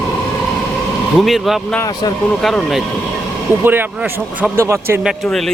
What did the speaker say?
ঘুমের ভাব না আসার কোনো কারণ নাই তো। উপরে আপনারা শব্দ পাচ্ছেন মেট্রো রেল।